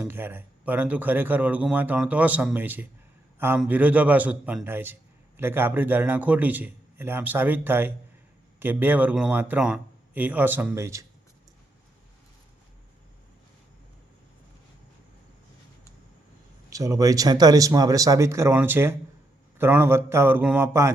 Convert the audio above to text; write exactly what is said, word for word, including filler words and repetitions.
સંખ્યા થાય, પરંતુ ખરેખર વર્ગમૂળમાં ત્રણ તો અસંમેય છે. આમ વિરોધાભાસ ઉત્પન્ન થાય છે, એટલે કે આપણી ધારણા ખોટી છે. એટલે આમ સાબિત થાય કે બે વર્ગમૂળમાં ત્રણ એ અસંમેય છે. ચલો ભાઈ, છેતાલીસમાં આપણે સાબિત કરવાનું છે ત્રણ વત્તા વર્ગમૂળમાં પાંચ.